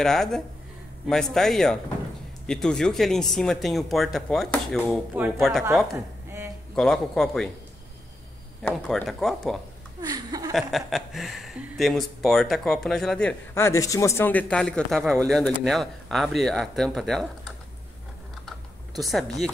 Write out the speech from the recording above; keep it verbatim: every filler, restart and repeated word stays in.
Mas tá aí, ó. E tu viu que ali em cima tem o porta-pote, o, o porta-copo? É. Coloca o copo aí. É um porta-copo, ó. Temos porta-copo na geladeira. Ah, deixa eu te mostrar um detalhe que eu tava olhando ali nela. Abre a tampa dela. Tu sabia